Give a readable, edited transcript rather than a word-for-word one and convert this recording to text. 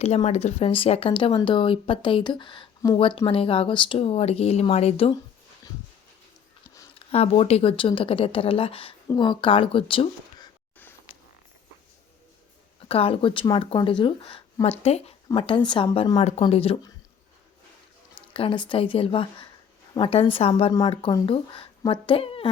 ಎಲ್ಲ ಮಾಡಿದ್ರು ಫ್ರೆಂಡ್ಸ್. ಯಾಕಂದರೆ ಒಂದು 25-30 ಮನೆಗೆ ಆಗೋಷ್ಟು ಅಡುಗೆ ಇಲ್ಲಿ ಮಾಡಿದ್ದು. ಬೋಟಿ ಗೊಜ್ಜು ಅಂತ ಕರೀತಾರಲ್ಲ, ಕಾಳುಗೊಜ್ಜು ಮಾಡ್ಕೊಂಡಿದ್ರು. ಮತ್ತು ಮಟನ್ ಸಾಂಬಾರು ಮಾಡ್ಕೊಂಡಿದ್ರು. ಕಾಣಿಸ್ತಾ ಇದೆಯಲ್ವಾ? ಮಟನ್ ಸಾಂಬಾರು ಮಾಡಿಕೊಂಡು ಮತ್ತು.